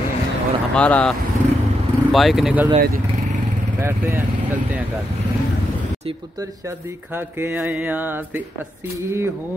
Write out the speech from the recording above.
और हमारा बाइक निकल रहा है जी, बैठते हैं, चलते हैं घर। असी पुत्र शादी खा के आए ते असी।